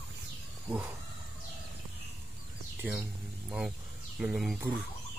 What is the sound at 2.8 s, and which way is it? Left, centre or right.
Speech, centre.